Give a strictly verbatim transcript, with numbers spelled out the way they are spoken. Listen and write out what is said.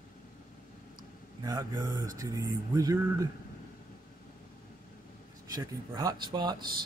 Now it goes to the wizard. It's checking for hot spots.